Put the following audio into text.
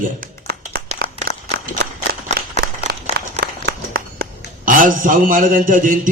आज शाहू महाराजांच्या जयंती.